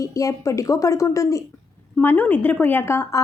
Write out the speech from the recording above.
ఎప్పటికో పడుకుంటుంది. మను నిద్రపోయాక.